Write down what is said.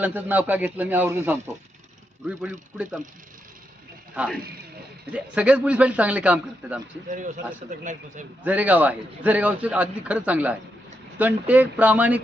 पाटलांचंच नाव का घेतलं मी आवर्जून सांगतो. रुई पोलीस कुठे आहेत आमची? हां, म्हणजे सगळेच पोलीस पाटील चांगले काम करतात आमचे. असं. जरेगाव आहे, जरेगावचं अगदी खरंच चांगलं आहे. तंटे प्रामाणिक.